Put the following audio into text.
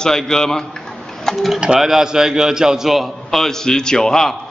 帅哥吗？可爱大帅哥叫做29号。